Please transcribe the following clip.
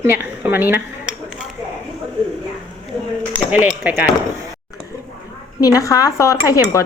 เนี่ยประมาณนี้นะ เดี๋ยวให้เละไกลๆนี่นะคะ ซอสไข่เค็มก็